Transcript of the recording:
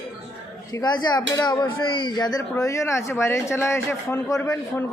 ঠিক আছে, আপনারা অবশ্যই যাদের প্রয়োজন আছে বাইরের চালায় এসে ফোন করবেন, ফোন।